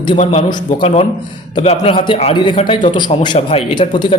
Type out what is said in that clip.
বুদ্ধিমান মানুষ, বোকা নন। তবে আপনার হাতে আড়ি রেখাটাই যত সমস্যা ভাই, এটার প্রতিকার।